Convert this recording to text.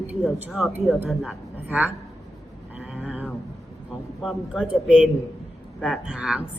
ที่เราชอบที่เราถนัดนะคะ อ้าวของป้อมก็จะเป็นกระถาง